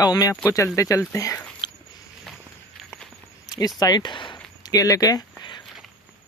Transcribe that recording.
आओ मैं आपको चलते चलते इस साइड केले के।